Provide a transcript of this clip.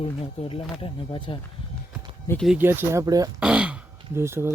હતો એટલા માટે ને પાછા નીકળી ગયા છે આપણે. જોઈ શકો.